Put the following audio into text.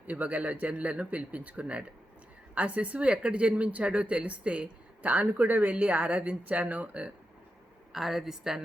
ఇవ్వగల జనులను పిలిపించుకున్నాడు. ఆ శిశువు ఎక్కడ జన్మించాడో తెలిస్తే తాను కూడా వెళ్ళి ఆరాధిస్తానని.